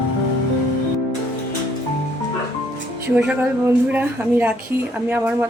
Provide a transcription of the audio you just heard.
শুভ সকাল বন্ধুরা, আমি রাখি। আমি আমার মতো।